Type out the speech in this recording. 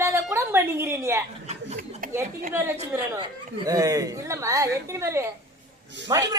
கூட பண்ணிக்கிறீங்க. எத்தனை பேர் வச்சுக்கிறேனோ? ஏய். இல்லம்மா, எத்தனை பேரு? மணி.